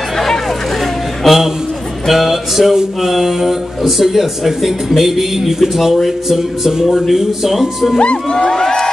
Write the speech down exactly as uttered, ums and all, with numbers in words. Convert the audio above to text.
Um, uh, so, uh, so yes, I think maybe you could tolerate some, some more new songs from me.